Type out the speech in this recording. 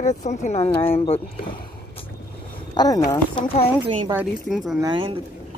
Ordered something online, but I don't know. Sometimes when you buy these things online, the